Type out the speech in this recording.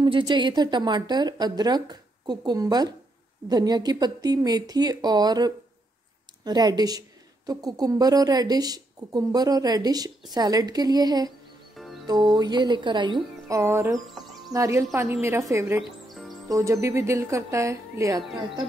मुझे चाहिए था टमाटर, अदरक, कुकुम्बर, धनिया की पत्ती, मेथी और रेडिश। तो कुकुम्बर और रेडिश सैलेड के लिए है, तो ये लेकर आई हूँ। और नारियल पानी मेरा फेवरेट, तो जब भी दिल करता है ले आती हूँ।